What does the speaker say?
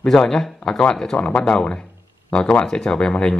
Bây giờ nhé, các bạn sẽ chọn là bắt đầu này. Rồi các bạn sẽ trở về màn hình.